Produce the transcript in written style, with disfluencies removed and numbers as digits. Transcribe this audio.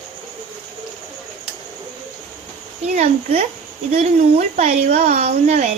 ഇനി നമുക്ക് ഇതൊരു നൂൽ പരുവമാവുന്നവരെ.